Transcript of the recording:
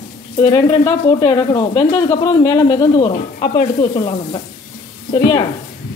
இது ரெண்டு ரெண்டாக போட்டு இறக்கணும். வெந்ததுக்கப்புறம் அது மேலே மிதந்து வரும். அப்போ எடுத்து வச்சிடலாம் நம்ம. சரியா?